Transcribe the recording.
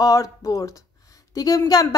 آرد برد. دیگه می‌گم.